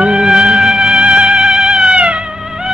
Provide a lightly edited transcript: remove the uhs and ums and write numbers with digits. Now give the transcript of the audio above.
(no speech)